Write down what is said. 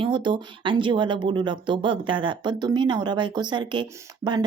होतो आणि जीवाला बोलू लागतो, बघ दादा, पण तुम्ही नवरा बायकोसारखे भांडत.